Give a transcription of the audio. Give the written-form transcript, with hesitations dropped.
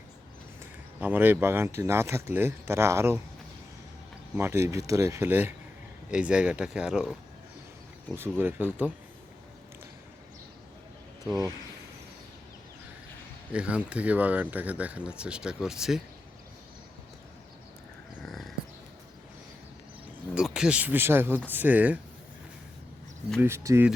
আমার এই বাগানটি না থাকলে তারা আরও মাটির ভিতরে ফেলে এই জায়গাটাকে আরও উঁচু করে ফেলতো। তো এখান থেকে বাগানটাকে দেখানোর চেষ্টা করছি। দুঃখের বিষয় হচ্ছে বৃষ্টির।